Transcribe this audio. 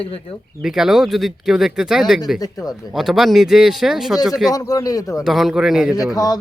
দেখবে কেউ। বিকালেও যদি কেউ দেখতে চায় দেখবে, দেখতে পারবে, অথবা নিজে এসে সচক্ষে দহন করে নিয়ে যেতে পারবে। দহন করে নিয়ে যেতে পারবে। খাওয়া।